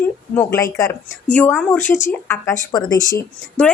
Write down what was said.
मोगलाईकर, युवा मोर्चाचे आकाश परदेशी, धुळे.